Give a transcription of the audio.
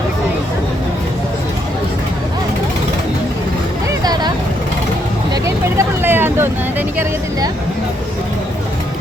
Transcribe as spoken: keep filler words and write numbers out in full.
ഏതാടാ? ഇതൊക്കെ ഇപ്പോഴത്തെ പിള്ളേരാന്ന് തോന്നുന്നു, അതെനിക്കറിയത്തില്ല.